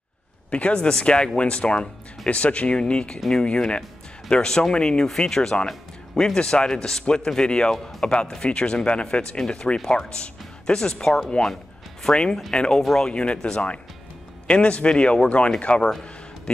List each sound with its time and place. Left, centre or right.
0.5 s speech: left
12.5 s speech: centre
13.1 s speech: left
14.5 s speech: left